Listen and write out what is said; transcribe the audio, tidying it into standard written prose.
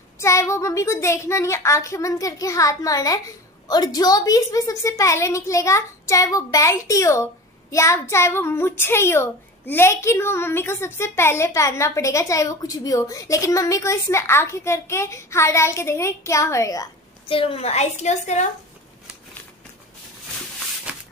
चाहे वो मम्मी को देखना नहीं है, आंखें बंद करके हाथ मारना है। और जो भी इसमें सबसे पहले निकलेगा, चाहे वो बेल्ट ही हो या चाहे वो मुच्छे ही हो, लेकिन वो मम्मी को सबसे पहले पहनना पड़ेगा, चाहे वो कुछ भी हो। लेकिन मम्मी को इसमें आंखें करके हाथ डाल के देखना क्या होएगा। चलो मम्मा आईज क्लोज करो।